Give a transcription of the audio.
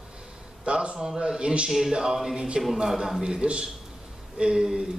Daha sonra Yenişehirli Avni'ninki bunlardan biridir.